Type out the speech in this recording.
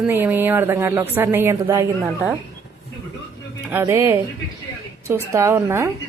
ఏం అర్థం కావట్లేదు. ఒకసారి నెయ్యి ఎంత దాగిందంట, అదే చూస్తా ఉన్నా.